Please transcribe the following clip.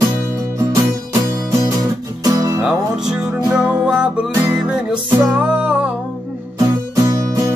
I want you to know I believe in your song.